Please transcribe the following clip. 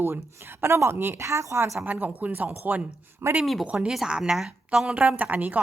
นมันต้องบอกงี้ ถ้าความสัมพันธ์ของคุณสองคนไม่ได้มีบุคคลที่3นะ ต้องเริ่มจากอันนี้ก่อน